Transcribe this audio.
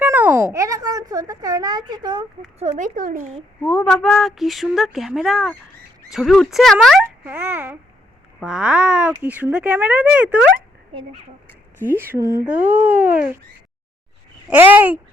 কেন? এরকম ছোট ক্যামেরা আছে তো, ছবি তুলি। ও বাবা, কি সুন্দর ক্যামেরা! ছবি উঠছে আমার? হ্যাঁ। ওয়াও, কি সুন্দর ক্যামেরা রে তোর। এই দেখো। কি সুন্দর। এই।